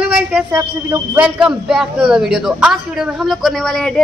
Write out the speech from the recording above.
Guys, कैसे आप सभी लोग, welcome back to the video. तो आज की वीडियो में हम लोग करने वाले हैं।